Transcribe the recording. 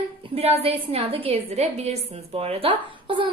Biraz zeytinyağı da gezdirebilirsiniz bu arada. O zaman